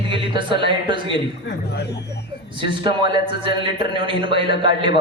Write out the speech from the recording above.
गेली तसं लाईटच गेली. सिस्टम वाल्याचं जनरेटर नेऊन हिनबाईला काढले.